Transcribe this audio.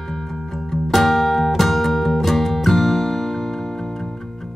(no speech)